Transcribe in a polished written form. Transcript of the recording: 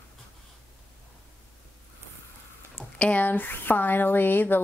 And finally, the